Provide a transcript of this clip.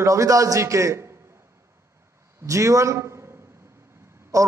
रविदास जी के जीवन और।